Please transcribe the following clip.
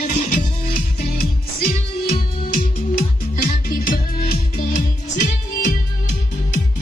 Happy birthday to you. Happy birthday to you.